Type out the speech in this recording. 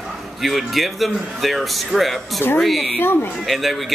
You would give them their script to read, and they would get.